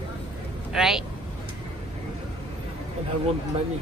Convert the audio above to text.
Right? And I want money.